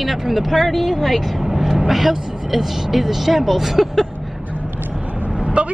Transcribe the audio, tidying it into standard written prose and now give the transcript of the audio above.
Up from the party, like, my house is a shambles. But we